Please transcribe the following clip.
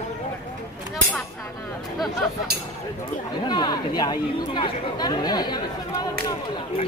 No pasa nada. Alejandro, portería ahí.